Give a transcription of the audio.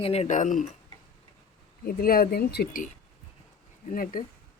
ഇങ്ങനെ ഇടാമെന്നും ഇതിലാദ്യം ചുറ്റി, എന്നിട്ട്.